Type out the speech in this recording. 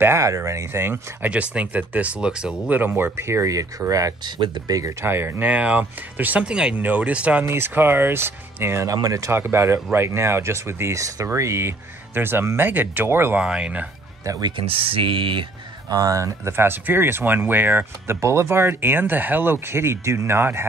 bad or anything. I just think that this looks a little more period correct with the bigger tire. Now, there's something I noticed on these cars, and I'm going to talk about it right now just with these three. There's a Megador line that we can see on the Fast and Furious one where the Boulevard and the Hello Kitty do not